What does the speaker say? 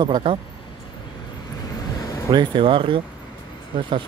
Por acá, por este barrio, por esta.